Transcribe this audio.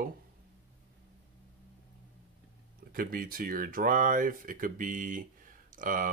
It could be to your drive. It could be